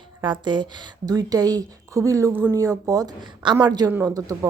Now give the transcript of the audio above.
রাতে দুইটাই খুবই লোভনীয় পদ আমার জন্য অন্তত।